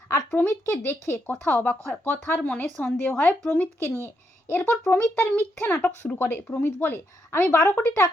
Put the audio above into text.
আর প্রমিতকে দেখে কথা অবাক হয়। কথার মনে সন্দেহ হয় প্রমিতকে নিয়ে। এরপর প্রমিত তার মিথ্যে নাটক শুরু করে। প্রমিত বলে, আমি 12 কোটি টাকা।